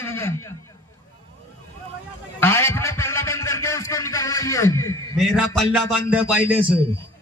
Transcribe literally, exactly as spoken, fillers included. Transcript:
भैया। आप अपना पल्ला बंद करके उसको निकलवाइए। मेरा पल्ला बंद है पहले से।